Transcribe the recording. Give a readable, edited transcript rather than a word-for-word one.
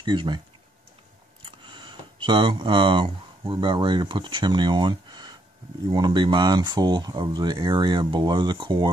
Excuse me. So we're about ready to put the chimney on. You want to be mindful of the area below the coil.